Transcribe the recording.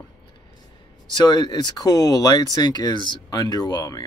So it's cool. LightSync is underwhelming.